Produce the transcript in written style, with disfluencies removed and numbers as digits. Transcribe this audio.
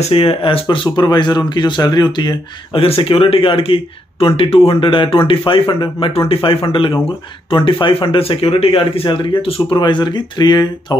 ऐसे है as per supervisor उनकी जो सैलरी होती है, अगर सिक्योरिटी गार्ड की 2200 है, 2500, मैं 2500 लगाऊंगा, 2500 सिक्योरिटी गार्ड की सैलरी है तो सुपरवाइजर की 3000।